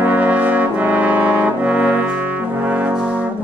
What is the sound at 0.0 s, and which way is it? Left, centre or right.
Brass instrument, right.